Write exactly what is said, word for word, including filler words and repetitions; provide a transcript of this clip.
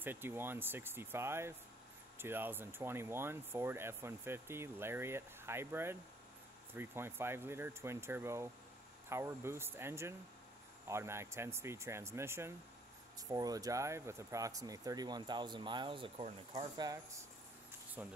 fifty-one sixty-five, two thousand twenty-one Ford F one fifty Lariat Hybrid, three point five liter twin turbo power boost engine, automatic ten speed transmission. It's four-wheel drive with approximately thirty-one thousand miles according to Carfax. This one